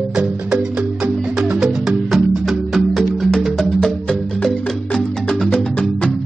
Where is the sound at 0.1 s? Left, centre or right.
Right.